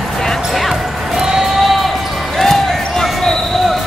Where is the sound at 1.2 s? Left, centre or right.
Centre.